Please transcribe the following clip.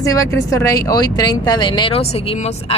Viva Cristo Rey, hoy 30 de enero seguimos.